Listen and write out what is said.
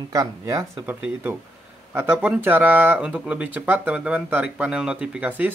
Ya, seperti itu. Ataupun cara untuk lebih cepat, teman-teman tarik panel notifikasi.